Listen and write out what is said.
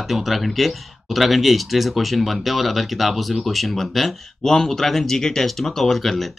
हैं उत्तराखंड के हिस्ट्री से क्वेश्चन बनते हैं और अदर किताबों से भी क्वेश्चन बनते हैं, वो हम उत्तराखंड जीके टेस्ट में कवर कर लेते हैं।